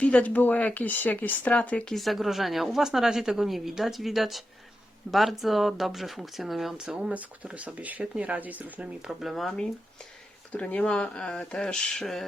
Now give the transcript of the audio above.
Widać było jakieś straty, jakieś zagrożenia. U Was na razie tego nie widać. Widać bardzo dobrze funkcjonujący umysł, który sobie świetnie radzi z różnymi problemami, który nie ma też